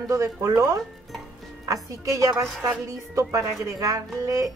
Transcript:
De color, así que ya va a estar listo para agregarle.